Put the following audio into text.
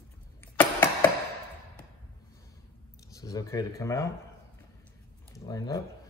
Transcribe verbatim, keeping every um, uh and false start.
This is okay to come out. Get lined up.